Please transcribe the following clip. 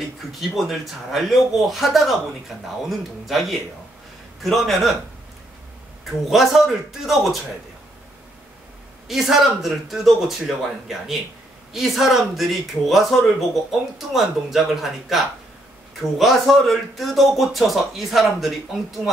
그 기본을 잘하려고 하다가 보니까 나오는 동작이에요. 그러면은 교과서를 뜯어 고쳐야 돼요. 이 사람들을 뜯어 고치려고 하는 게 아닌 이 사람들이 교과서를 보고 엉뚱한 동작을 하니까 교과서를 뜯어 고쳐서 이 사람들이 엉뚱한